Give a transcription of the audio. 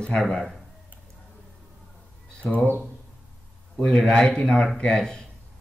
Server. So we will write in our cache.